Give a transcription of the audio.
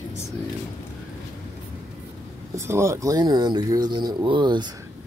See, it's a lot cleaner under here than it was.